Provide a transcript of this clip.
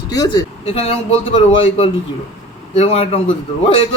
ঠিক আছে? এখানে এরকম বলতে পারে Y equal to 0, এরকম একটা অঙ্ক দিতে পারে। ওয়াই।